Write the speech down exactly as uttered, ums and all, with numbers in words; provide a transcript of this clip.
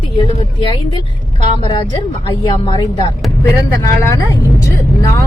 எழுபத்தி ஐந்தில் காமராஜர் ஐயா மறைந்தார். பிறந்த நாளான இன்று நாம்.